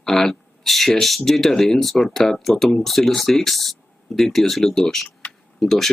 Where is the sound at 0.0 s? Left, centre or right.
Centre.